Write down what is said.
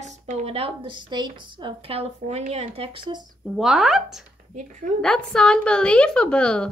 But without the states of California and Texas. What? It's true. That's unbelievable.